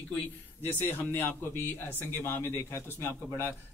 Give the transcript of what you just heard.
कोई जैसे हमने आपको अभी संगे माह में देखा है तो उसमें आपका बड़ा।